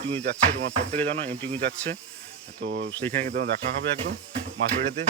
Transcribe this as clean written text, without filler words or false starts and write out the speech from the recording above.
যাচ্ছে, তোমরা প্রত্যেকে জানো এমটি যাচ্ছে। তো সেইখানে কিন্তু দেখা হবে একদম মাছবাড়িতে।